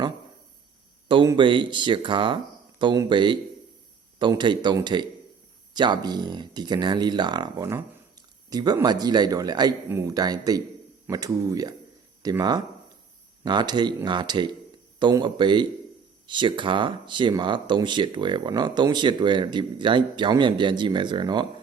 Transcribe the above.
နော်3ပိတ်8ခါ3ပိတ်3ထိပ်3ထိပ်ကြပြီးရင်ဒီဂဏန်းလေးလာတာပေါ့နော်ဒီဘက်မှာကြည့်လိုက်တော့လေအဲ့မူတိုင်းတိတ်မထူးဘူးဗျ။ဒီမှာ5ထိပ်5ထိပ်3အပိတ်8ခါရှေ့မှာ3 8တွဲပေါ့နော်3 8တွဲဒီတိုင်းပြောင်းပြန်ပြန်ကြည့်မယ်ဆိုရင်တော့။